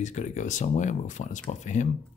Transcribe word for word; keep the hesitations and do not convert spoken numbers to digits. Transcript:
He's got to go somewhere. We'll find a spot for him.